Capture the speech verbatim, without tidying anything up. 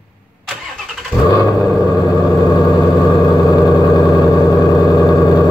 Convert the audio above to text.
(no speech)